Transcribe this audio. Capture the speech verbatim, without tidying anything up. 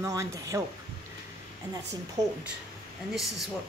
Mind to help, and that's important. And this is what